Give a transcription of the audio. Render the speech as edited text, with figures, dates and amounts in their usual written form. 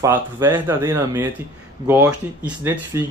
Fato verdadeiramente goste e se identifique.